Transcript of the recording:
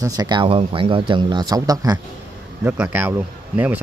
Nó sẽ cao hơn khoảng cỡ chừng là 6 tấc ha, rất là cao luôn. Nếu mà so